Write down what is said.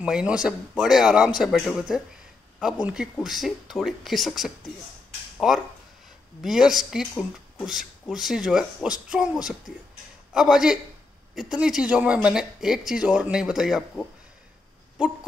महीनों से बड़े आराम से बैठे हुए थे, अब उनकी कुर्सी थोड़ी खिसक सकती है और बियर्स की कुर्सी जो है वो स्ट्रांग हो सकती है। अब आज इतनी चीज़ों में मैंने एक चीज़ और नहीं बताई आपको, पुट।